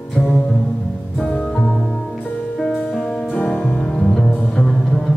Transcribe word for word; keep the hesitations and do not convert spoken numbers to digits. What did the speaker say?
(no speech)